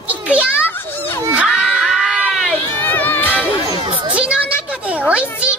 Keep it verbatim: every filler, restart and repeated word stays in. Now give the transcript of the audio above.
いくよ。はーい。土の中でおいしい。